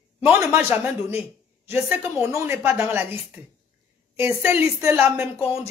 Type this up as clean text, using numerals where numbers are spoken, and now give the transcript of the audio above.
Mais on ne m'a jamais donné. Je sais que mon nom n'est pas dans la liste. Et cette liste-là même qu'on dit.